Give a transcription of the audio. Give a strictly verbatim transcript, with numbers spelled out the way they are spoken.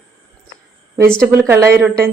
Vegetable కళాయి రొట్టె.